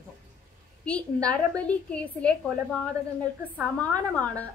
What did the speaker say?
ഈ നരബലി കേസിലെ കൊലപാതകങ്ങൾക്ക് സമാനമാണ്.